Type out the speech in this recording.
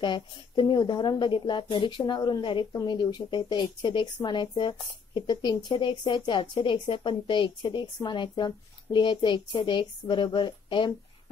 काय? तुम्ही उदाहरण बघितला, निरीक्षणावरून डायरेक्ट तुम्ही लिहू शकता. इथं 1 छेद एक्स म्हणायचं, इथं 3 छेद एक्स आहे, 4 छेद एक्स आहे, पण इथं 1 छेद एक्स म्हणायचं, लिहायचं 1 छेद एक्स बरोबर एम.